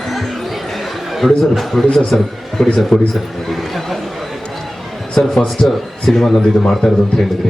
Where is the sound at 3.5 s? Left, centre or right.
Centre.